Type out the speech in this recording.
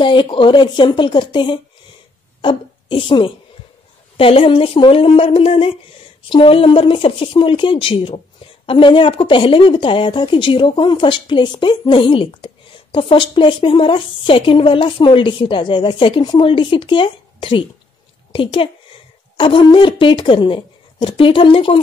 एक और एग्जाम्पल करते हैं। अब इसमें पहले हमने स्मॉल नंबर बनाना है। स्मॉल नंबर में सबसे स्मॉल क्या है? 0। अब मैंने आपको पहले भी बताया था कि 0 को हम फर्स्ट प्लेस पे नहीं लिखते, तो फर्स्ट प्लेस पे हमारा सेकंड वाला स्मॉल डिजिट आ जाएगा। Second small digit क्या है? 3। ठीक है, अब हमने रिपीट करना है। रिपीट हमने कौन